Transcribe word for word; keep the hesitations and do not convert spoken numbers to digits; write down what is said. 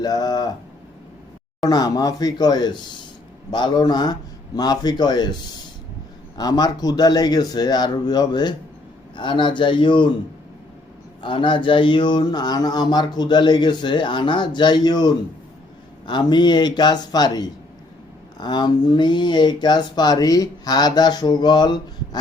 না মাফি কয়েস, ভালো না মাফি কয়েস। আমার ক্ষুধা লেগেছে আরবি হবে আনা জাইয়ুন। আনা জাইয়ুন, আমার ক্ষুধা লেগেছে, আনা জাইয়ুন। আমি এই কাজ পারি, আমি এই কাজ পারি, হাদা সুগল।